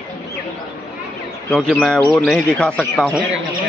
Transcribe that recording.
क्योंकि मैं वो नहीं दिखा सकता हूँ।